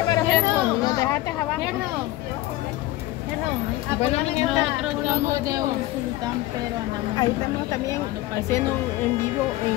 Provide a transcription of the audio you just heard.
Nos dejaste abajo. Bueno, mi gente, nosotros somos de Usulután, pero andamos. Ahí estamos también haciendo un en vivo.